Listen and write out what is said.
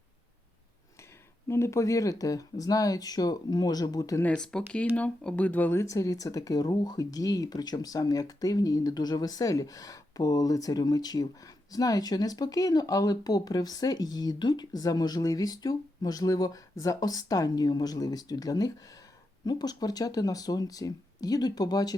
Ну, не повірите, знають, що може бути неспокійно. Обидва лицарі — це такий рух, дії, причому самі активні і не дуже веселі по лицарю мечів. Знають, що неспокійно, але попри все їдуть за можливістю, можливо, за останньою можливістю для них, ну, пошкварчати на сонці. Їдуть побачити.